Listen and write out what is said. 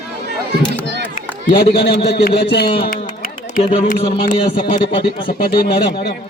या ठिकाणी आमच्या केंद्राच्या केंद्रप्रमुख सन्माननीय सपाटे पाटील, सपाटे मॅडम.